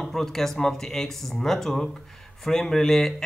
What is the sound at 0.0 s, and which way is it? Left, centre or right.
Speech, centre.